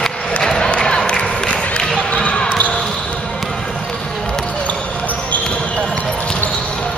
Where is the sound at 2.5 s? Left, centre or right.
Left.